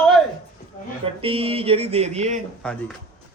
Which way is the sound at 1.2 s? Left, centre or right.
Right.